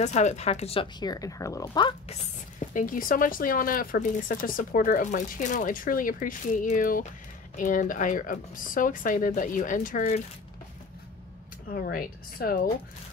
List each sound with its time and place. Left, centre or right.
0.0 s speech: left
2.6 s speech: left
11.7 s speech: left